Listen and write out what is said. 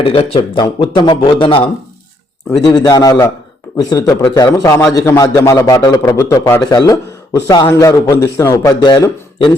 గా చెప్దాం. ఉత్తమ బోధన విధి విధానాల విస్తృత ప్రచారం, సామాజిక మాధ్యమాల బాటలో ప్రభుత్వ పాఠశాలలు ఉత్సాహంగా రూపొందిస్తున్న ఉపాధ్యాయులు.